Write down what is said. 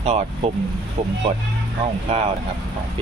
ถอดปุ่มกดหม้อหุงข้าวนะครับของ